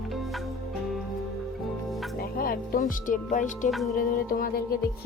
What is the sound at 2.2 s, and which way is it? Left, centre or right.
Speech, left.